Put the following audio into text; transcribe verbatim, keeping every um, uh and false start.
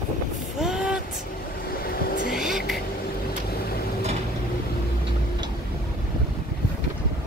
Wat? De heck?